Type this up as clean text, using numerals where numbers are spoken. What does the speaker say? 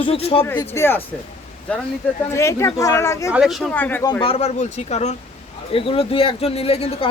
সুযোগ সব দিক দিয়ে আছে। যারা নিতে চান একটু দ্রুত যেটা ভালো লাগে দ্রুত অর্ডার কালেকশন খুবই কম, করেন। বারবার বলছি, কারণ এগুলো দুই একজন নিলে কিন্তু।